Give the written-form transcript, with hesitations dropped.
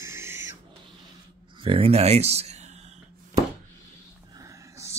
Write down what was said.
Very nice.